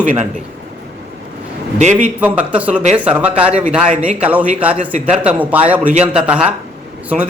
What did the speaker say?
వినండి. దేవీత్వం భక్త సులభే సర్వకార్య విధాయని కలోహి కార్య సిద్ధార్థముపాయ బృహ్యంతతః. శృణు.